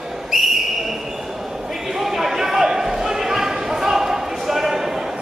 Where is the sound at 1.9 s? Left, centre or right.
Centre.